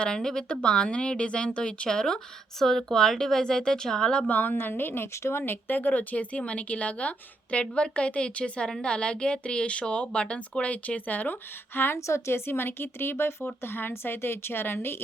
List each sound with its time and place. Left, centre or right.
0.0 s speech: centre
4.3 s speech: left
4.5 s a woman's voice: left
11.9 s speech: left